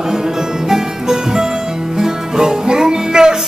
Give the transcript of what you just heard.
Procuro na.